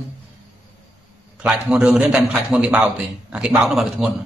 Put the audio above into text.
ខ្លាចធ្ងន់រឿងរៀនតែមិនខ្លាចធ្ងន់គេបោកទេអាគេបោកនោះបើវាធ្ងន់។